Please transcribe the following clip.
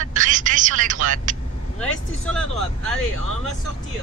Restez sur la droite. Restez sur la droite. Allez, on va sortir.